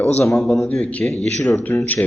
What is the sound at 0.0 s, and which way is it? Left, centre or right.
Speech, left.